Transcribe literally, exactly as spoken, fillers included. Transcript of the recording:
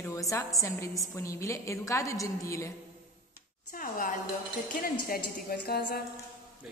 Generosa, sempre disponibile, educato e gentile. Ciao Aldo, perché non ci reciti qualcosa?